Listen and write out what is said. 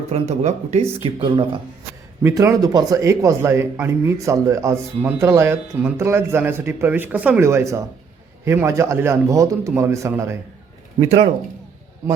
पर्यंत बघा, कुठेही स्किप करू नका. मित्रांनो, दुपारचा 1 वाजला आहे आणि मी चाललो आहे आज मंत्रालयात. मंत्रालयात जाण्यासाठी प्रवेश कसा मिळवायचा हे माझ्या आलेल्या अनुभवातून तुम्हाला मी सांगणार आहे. मित्रांनो.